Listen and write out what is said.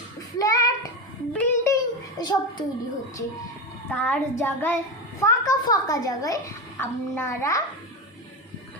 Flat, building এসব তৈরি হচ্ছে। তার জায়গায়, ফাঁকা ফাঁকা জায়গায় আপনারা।